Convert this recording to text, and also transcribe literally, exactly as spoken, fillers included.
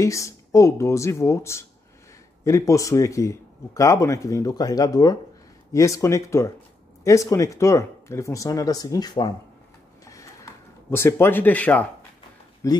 Ou doze volts. Ele possui aqui o cabo, né, que vem do carregador, e esse conector. Esse conector, ele funciona da seguinte forma. Você pode deixar